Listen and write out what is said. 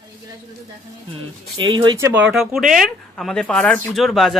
এই হয়েছে বড় ঠাকুরের আমাদের পাড়ার পুজোর বাজার।